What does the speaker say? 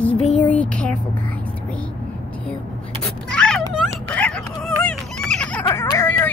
Be really careful, guys. 3, 2.